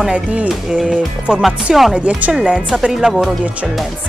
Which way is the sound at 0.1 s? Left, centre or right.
Right.